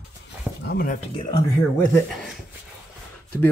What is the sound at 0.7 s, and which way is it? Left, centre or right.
Speech, left.